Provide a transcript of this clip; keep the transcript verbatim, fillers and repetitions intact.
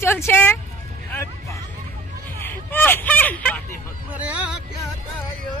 চলছে।